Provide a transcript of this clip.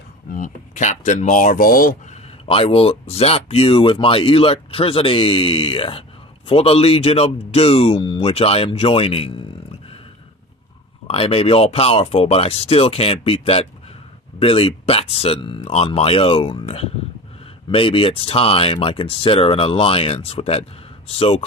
Captain Marvel. I will zap you with my electricity for the Legion of Doom, which I am joining. I may be all-powerful, but I still can't beat that Billy Batson on my own. Maybe it's time I consider an alliance with that so-called